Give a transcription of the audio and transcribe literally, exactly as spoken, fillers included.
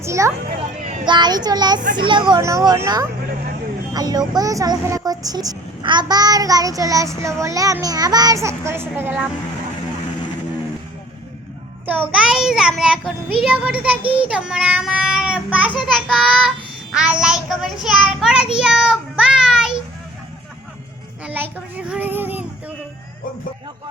ছিল, গাড়ি চলে আসছিল ঘন ঘন, আর লোকও তো চলাফেরা করছিল। আবার গাড়ি চলে আসলো বলে আমি আবার সাইড করে চলে গেলাম। তো গাইজ, আমরা এখন ভিডিও করতে থাকি, তোমরা আমার পাশে থাকো আর like comment share করে দিও। By. Like comment share করে দিও কিন্তু।